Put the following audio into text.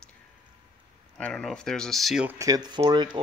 I don't know if there's a seal kit for it